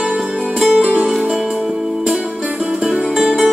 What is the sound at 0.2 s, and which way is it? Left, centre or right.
Music, centre.